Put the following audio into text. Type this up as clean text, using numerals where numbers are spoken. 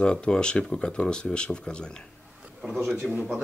За ту ошибку, которую совершил в Казани. Продолжая тему нападения.